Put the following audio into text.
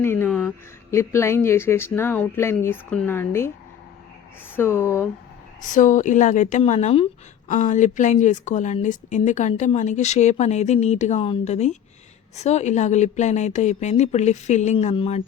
నేను lip line చేసేసిన, outline గీసుకున్నా అండి. సో ఇలాగైతే మనం లిప్ లైన్ చేసుకోవాలండి, ఎందుకంటే మనకి షేప్ అనేది నీట్గా ఉంటుంది. సో ఇలాగ లిప్ లైన్ అయితే అయిపోయింది. ఇప్పుడు లిప్ ఫిల్లింగ్ అనమాట.